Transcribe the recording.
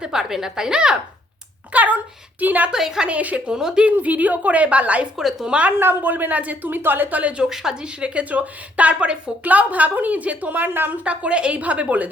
পারবে না, তাই না? কারণ টিনা তো এখানে এসে কোনোদিন ভিডিও করে বা লাইভ করে তোমার নাম বলবে না যে তুমি তলে তলে যোগ সাজিশ রেখেছো। তারপরে ফোকলাও ভাবনি যে তোমার নামটা করে এইভাবে বলে।